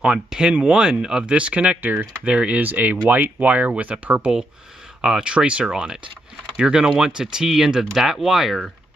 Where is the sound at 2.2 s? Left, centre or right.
Right.